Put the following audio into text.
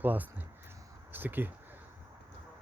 Класний. Ось такі.